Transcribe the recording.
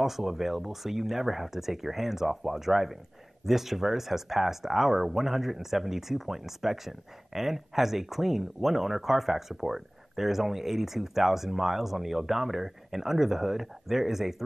Also available so you never have to take your hands off while driving. This Traverse has passed our 172-point inspection and has a clean one-owner Carfax report. There is only 82,000 miles on the odometer, and under the hood, there is a